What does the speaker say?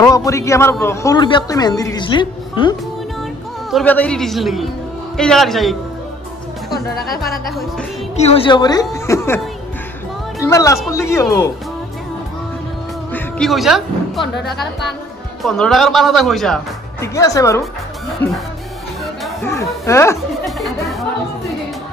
আৰু অপৰি কি আমাৰ সৰুৰ বিয়াত তই মেহেন্দি দি দিছিলি? তোৰ বিয়াত এৰি দিছিলি নেকি? এই জেগা দিছা। 15 টকাৰ পাণ এটা হৈছে। কি হৈছে অপৰি? ইমান লাজ কৰিলে কি হ'ব? কি কৈছা? 15 টকাৰ পাণ। 15 টকাৰ পাণ এটা কৈছা, ঠিকে আছে বাৰু। হে?